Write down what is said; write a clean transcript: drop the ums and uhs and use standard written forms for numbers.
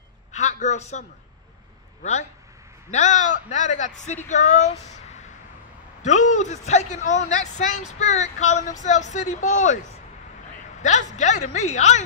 Hot girl summer, right? Now they got city girls. Dudes is taking on that same spirit, calling themselves city boys. That's gay to me. I ain't.